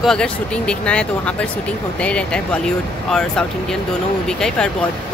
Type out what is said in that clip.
को अगर शूटिंग देखना है तो वहाँ पर शूटिंग होता ही रहता है, बॉलीवुड और साउथ इंडियन दोनों मूवी का ही। पर।